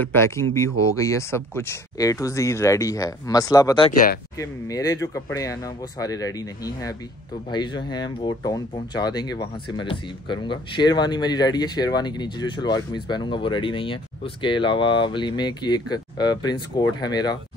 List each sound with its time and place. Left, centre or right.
0.0 s speech: centre